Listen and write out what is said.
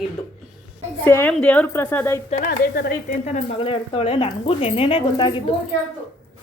ಇದ್ದು ಸೇಮ್ ದೇವ್ರ ಪ್ರಸಾದ ಇತ್ತಲ್ಲ, ಅದೇ ಥರ ಐತೆ ಅಂತ ನನ್ನ ಮಗಳು ಹೇಳ್ತಾವಳೆ. ನನಗೂ ನೆನ್ನೆನೇ ಗೊತ್ತಾಗಿದ್ದು.